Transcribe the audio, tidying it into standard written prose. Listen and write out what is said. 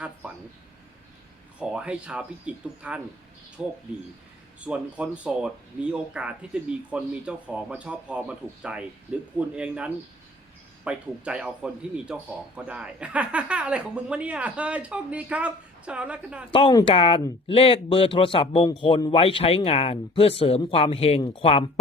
าดฝัน ขอให้ชาวพิจิกทุกท่านโชคดี ส่วนคนโสดมีโอกาสที่จะมีคนมีเจ้าของมาชอบพอมาถูกใจ หรือคุณเองนั้น ไปถูกใจเอาคนที่มีเจ้าของก็ได้ อะไรของมึงวะเนี่ยโชคดีครับ ชาวลัคนาต้องการเลขเบอร์โทรศัพท์มงคลไว้ใช้งานเพื่อเสริมความเฮงความ